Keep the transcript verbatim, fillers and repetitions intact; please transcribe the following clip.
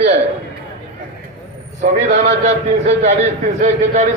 आहे. संविधानाच्या तीनशे चाळीस, तीनशे एक्केचाळीस.